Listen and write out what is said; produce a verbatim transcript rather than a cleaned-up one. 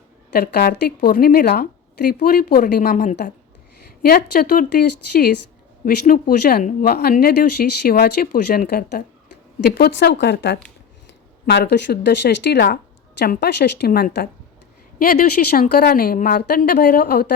तर कार्तिक पौर्णिमेला त्रिपुरी पौर्णिमा म्हणतात. या चतुर्दशीस विष्णुपूजन व अन्य दिवशी शिवाचे पूजन करतात, दीपोत्सव करतात. मार्गशुद्ध षष्टीला चंपाषष्ठी म्हणतात. या दिवशी शंकराने मार्तंड भैरव अवतार.